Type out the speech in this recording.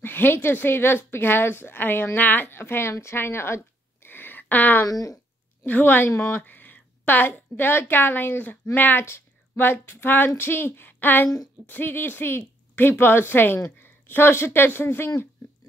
Hate to say this because I am not a fan of China or WHO anymore, but their guidelines match what Fauci and CDC people are saying. Social distancing,